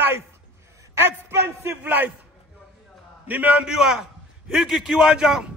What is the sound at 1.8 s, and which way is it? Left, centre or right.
Speech, right.